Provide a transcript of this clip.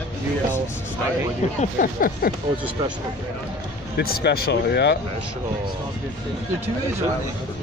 U-L-I-A. Oh, it's a special. It's special, yeah. Special. They're two A's or one A?